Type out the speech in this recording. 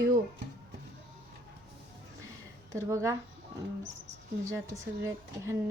हो. तर बघा, म्हणजे आता सगळे ह्यांनी.